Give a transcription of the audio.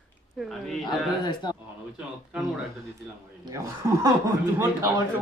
আমি এটা ওই চমৎকার মোড় একটা দিছিলাম। তোমার খাওয়ার।